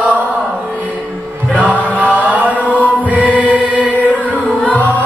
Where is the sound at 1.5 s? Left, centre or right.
Left.